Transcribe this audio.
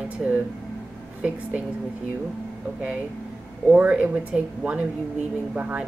To fix things with you, okay? Or it would take one of you leaving behind.